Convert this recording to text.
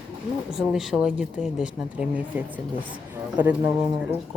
Ну, залишила дітей десь на 3 місяці, десь перед Новим роком.